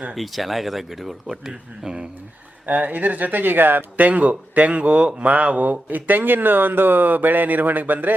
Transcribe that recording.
ಈಗ ಚೆನ್ನಾಗದ ಗಿಡಗಳು ಒಟ್ಟಿ. ಇದ್ರ ಜೊತೆಗೆ ಈಗ ತೆಂಗು, ಮಾವು, ಈ ತೆಂಗಿನ ಒಂದು ಬೆಳೆ ನಿರ್ವಹಣೆಗೆ ಬಂದ್ರೆ.